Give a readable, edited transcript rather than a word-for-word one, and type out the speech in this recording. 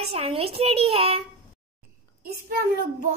Sandwich ready है। इस पे हम लोग।